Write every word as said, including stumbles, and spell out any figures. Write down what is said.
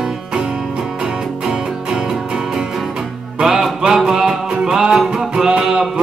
Ba ba ba ba ba ba.